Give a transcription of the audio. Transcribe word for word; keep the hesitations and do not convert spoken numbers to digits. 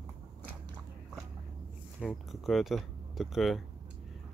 Вот какая-то такая.